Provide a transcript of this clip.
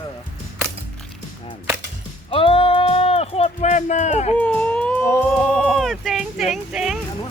นั่น โอ้ โคตรแม่นนะ โอ้โห เจ๋งเจ๋งเจ๋ง